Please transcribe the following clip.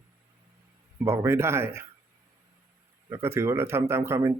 บอกไม่ได้ แล้วก็ถือว่าเราทำตามความเป็น